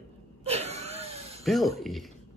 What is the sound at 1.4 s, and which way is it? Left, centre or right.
Speech, centre.